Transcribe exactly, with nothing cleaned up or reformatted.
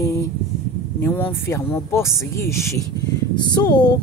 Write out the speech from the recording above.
Ni wọ́n fi àwọn bọ́ọ̀sì yìí ṣe. So.